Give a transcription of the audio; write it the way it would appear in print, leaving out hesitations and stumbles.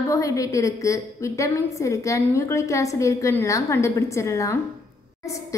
Carbohydrate இருக்குது, vitamins இருக்குது, nucleic acid இருக்குன்னுலாம் கண்டுபிடிச்சிடலாம். நெக்ஸ்ட்டு.